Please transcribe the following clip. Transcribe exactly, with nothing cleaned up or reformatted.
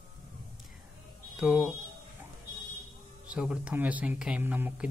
તો સૌપ્રથમ એ સંખ્યા એમના મૂકી.